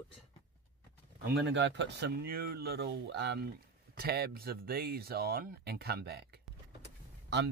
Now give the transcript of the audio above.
I'm going to go put some new little tabs of these on and come back. I'm